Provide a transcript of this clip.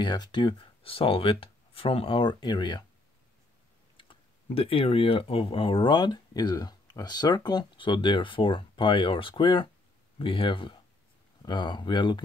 We have to solve it from our area. The area of our rod is a circle, so therefore pi r square. We are looking